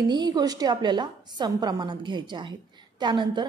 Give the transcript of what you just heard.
तिन्ही गोष्टी आपल्याला समप्रमाणात घ्यायच्या आहेत. त्यानंतर.